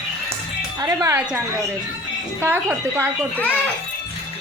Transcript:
अरे बाळाच्या अंगावर आहे. काय करतो, काय करतो?